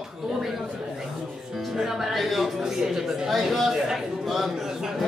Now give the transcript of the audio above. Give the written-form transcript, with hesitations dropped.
多めに。はい、いきます。